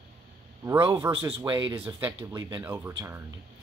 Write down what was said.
Roe versus Wade has effectively been overturned.